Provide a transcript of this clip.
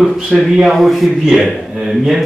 Przewijało się wiele.